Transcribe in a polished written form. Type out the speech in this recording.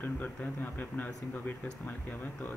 Return करता है। तो यहाँ पे अपना असिंक अवेट का इस्तेमाल किया हुआ है। तो।